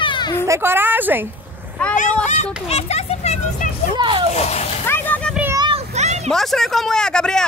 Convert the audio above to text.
Tem coragem? Ah, eu acho que eu tô. É só se fazer isso aqui. Não! Vai igual Gabriel! Mostra aí como é, Gabriel.